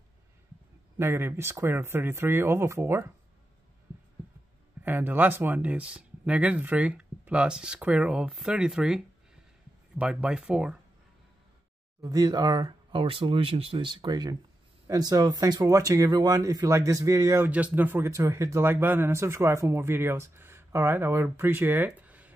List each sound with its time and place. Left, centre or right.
0.9 s speech: centre
4.8 s speech: centre
12.0 s speech: centre